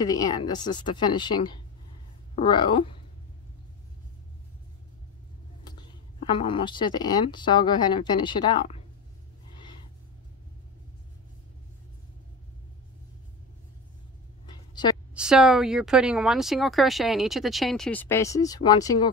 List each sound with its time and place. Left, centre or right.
0.0 s speech: centre
6.2 s speech: centre
14.4 s a sound: centre
15.1 s speech: centre